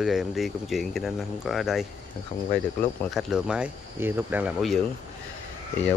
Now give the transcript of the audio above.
Rồi em đi công chuyện cho nên không có ở đây, không quay được lúc mà khách lựa máy với lúc đang làm bảo dưỡng. Thì.